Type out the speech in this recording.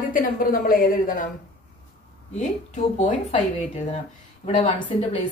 ആദ്യത്തെ നമ്പർ നമ്മൾ ഏതെഴുതണം? ഈ 2.58 എഴുതണം. ഇവിടെ വൺസിന്റെ പ്ലേസ്.